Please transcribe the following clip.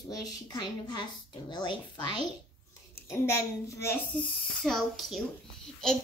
Where she kind of has to really fight. And then this is so cute. It's